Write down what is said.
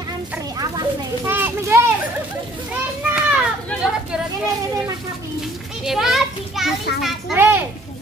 Antri awas le. Minggir. Reno. Rene Mas Sapi. 3 dikali 1.